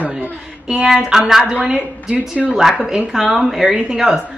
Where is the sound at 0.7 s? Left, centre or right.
Centre.